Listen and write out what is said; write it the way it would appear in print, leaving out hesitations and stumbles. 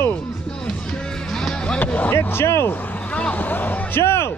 Get Joe. Joe.